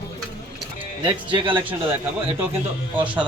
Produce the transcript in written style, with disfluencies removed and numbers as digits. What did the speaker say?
Next যে কালেকশনটা দেখাবো, এটাও কিন্তু অসাধারণ।